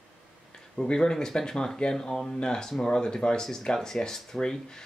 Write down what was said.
We'll be running this benchmark again on some of our other devices, the Galaxy S3.